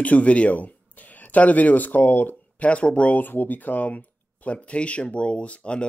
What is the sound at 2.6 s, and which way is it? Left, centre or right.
Speech, left.